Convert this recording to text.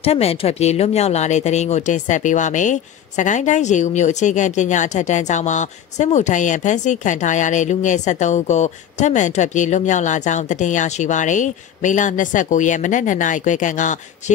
ထပ်မံထွက်ပြေးလွတ်မြောက်လာတဲ့သတင်းကိုတင်ဆက်ပေးပါမယ်။စကိုင်းတိုင်းရေဦးမြို့အခြေခံပညာအထက်တန်းကျောင်းမှာစစ်မှုထမ်းရန်ဖမ်းဆီးခံထားရတဲ့လူငယ်13ဦးကိုထပ်မံထွက်ပြေးလွတ်မြောက်လာကြောင်းသတင်းရရှိပါသည်။မေလ29ရက်မနက်2နာရီခွဲခန့်က